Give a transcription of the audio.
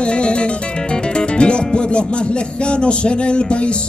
Los pueblos más lejanos en el país.